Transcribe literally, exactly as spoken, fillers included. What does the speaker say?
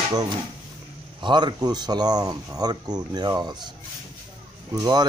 हर को सलाम हर को न्याज। गुजारे।